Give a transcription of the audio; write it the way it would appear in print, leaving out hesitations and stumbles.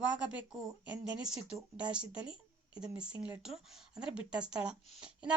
ಎಂದೆನಿಸಿತು. Dash ಇದ್ದಲ್ಲಿ ಇದು missing letter, ಅಂದರೆ ಬಿಟ್ಟ ಸ್ಥಳ. ಇನ್ನು.